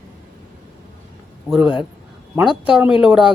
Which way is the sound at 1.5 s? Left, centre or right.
Centre.